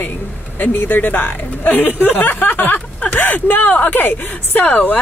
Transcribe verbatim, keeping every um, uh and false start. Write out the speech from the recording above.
And neither did I. No, okay, so.